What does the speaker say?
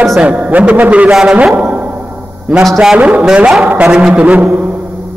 ఒంటిపద్దు విధానము నష్టాలు లేదా పరిమితులు.